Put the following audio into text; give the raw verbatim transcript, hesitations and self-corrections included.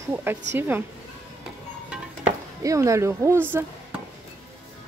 Active. Et on a le rose.